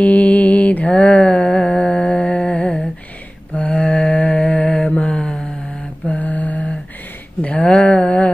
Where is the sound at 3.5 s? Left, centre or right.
Left.